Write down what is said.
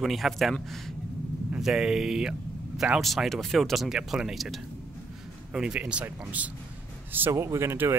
When you have them, the outside of a field doesn't get pollinated, only the inside ones. So what we're going to do